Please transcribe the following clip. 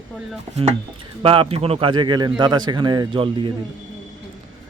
করলো। বা আপনি কোনো কাজে গেলেন, দাদা সেখানে জল দিয়ে দিল।